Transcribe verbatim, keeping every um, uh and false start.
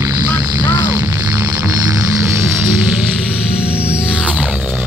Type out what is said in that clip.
Let's go!